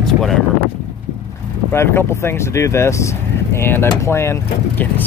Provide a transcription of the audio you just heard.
It's whatever. But I have a couple things to do this, and I plan getting.